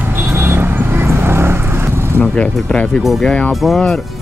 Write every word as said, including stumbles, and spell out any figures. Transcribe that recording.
ना कैसे ट्रैफिक हो गया यहाँ पर।